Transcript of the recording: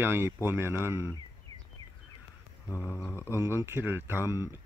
양이 보면은 엉겅퀴를 다.